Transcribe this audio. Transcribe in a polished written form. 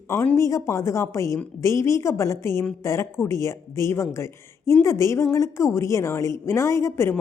ஆன்மீக பாதுகாப்பையும் தெய்வீக பலத்தையும் தரக்கூடிய தெய்வங்கள். இந்த தெய்வங்களுக்கு உரிய நாளில் விநாயக பெருமான்.